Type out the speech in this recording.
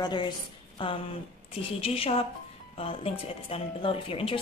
Brother's TCG shop. Link to it is down below if you're interested.